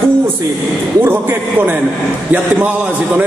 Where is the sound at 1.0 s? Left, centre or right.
Right.